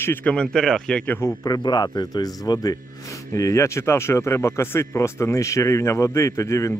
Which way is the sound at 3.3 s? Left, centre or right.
Left.